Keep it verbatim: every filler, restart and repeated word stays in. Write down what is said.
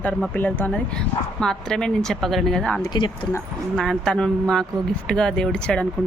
మా పిల్లలతో అన్నది మాత్రమే నేను చెప్పగలను కదా, అందుకే చెప్తున్నా. తను మాకు గిఫ్ట్గా దేవుడిచ్చాడు అనుకుంటున్నాను.